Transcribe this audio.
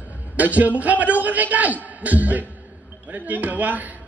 ไม่เชื่อมึงเข้ามาดูกันใกล้ เฮ้ยมันจะจริงเหรอวะ